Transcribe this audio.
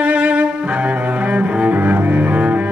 (no speech)